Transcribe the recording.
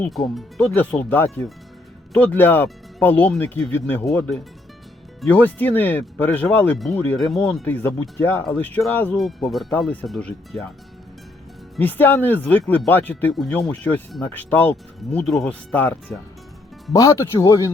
То для солдатів, то для паломників від негоди. Його стіни переживали бурі, ремонти й забуття, але щоразу поверталися до життя. Містяни звикли бачити у ньому щось на кшталт мудрого старця. Багато чого він